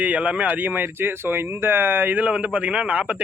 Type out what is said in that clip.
எல்லாமே அதிகமாயிருச்சு. ஸோ இந்த இதில் வந்து பார்த்திங்கன்னா 48.